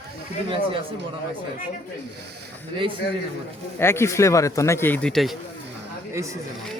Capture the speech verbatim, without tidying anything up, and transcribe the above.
শুধু ম্যাচি আছে, বড় ম্যাচি আছে আপনার এই সিজনের মধ্যে। একই ফ্লেভারে তো নাকি এই দুইটাই? এই সিজনে।